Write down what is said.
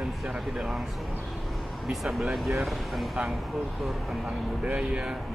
Dan secara tidak langsung bisa belajar tentang kultur, tentang budaya.